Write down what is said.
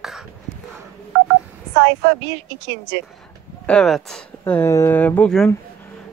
Sayfa 1 ikinci. Evet, bugün.